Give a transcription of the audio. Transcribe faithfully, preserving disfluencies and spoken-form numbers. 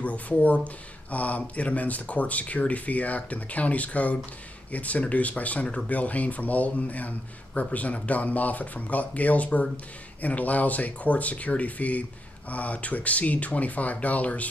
Four. Um, it amends the Court Security Fee Act and the county's code. It's introduced by Senator Bill Hain from Alton and Representative Don Moffett from Galesburg, and it allows a court security fee uh, to exceed twenty-five dollars.